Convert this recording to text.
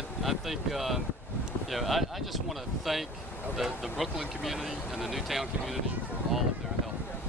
I think, I just want to thank the Brookland community and the Newtown community for all of their help.